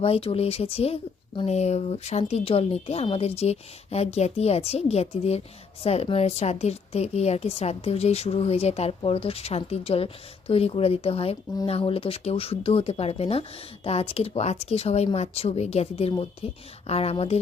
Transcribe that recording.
সবাই চলে এসেছে মানে শান্তির জল নিতে। আমাদের যে জ্ঞাতি আছে, জ্ঞাতিদের মানে শ্রাদ্ধের থেকে আর কি, শ্রাদ্ধ যেই শুরু হয়ে যায় তারপরে তো শান্তির জল তৈরি করে দিতে হয়, না হলে তো কেউ শুদ্ধ হতে পারবে না। তা আজকে সবাই মাছ ছোবে জ্ঞাতিদের মধ্যে। আর আমাদের।